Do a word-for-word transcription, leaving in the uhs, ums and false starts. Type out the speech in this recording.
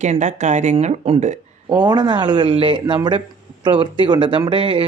കാര്യങ്ങൾ ഉണ്ട്. ഓണനാളുകളിലെ നമ്മുടെ പ്രവൃത്തി കൊണ്ട് നമ്മുടെ.